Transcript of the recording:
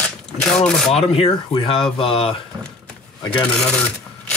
Down on the bottom here, we have, again, another